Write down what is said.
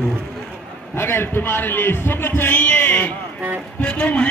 अगर तुम्हारे लिए सुख चाहिए तो तुम।